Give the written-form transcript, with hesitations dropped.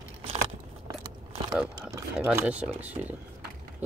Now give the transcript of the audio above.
睇翻張說明書先。